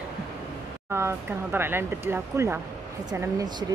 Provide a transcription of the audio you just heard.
كنهضر على نبدلها كلها، حيت أنا منين شريت.